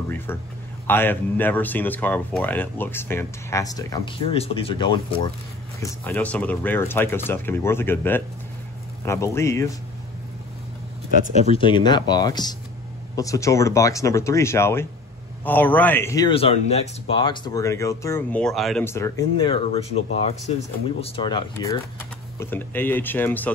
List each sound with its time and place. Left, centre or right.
0.8 s speech: centre
11.5 s speech: centre